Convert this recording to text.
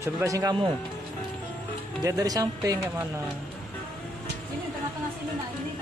Coba passing kamu. Lihat dari samping kayak mana. Ini tengah-tengah sini, nah ini.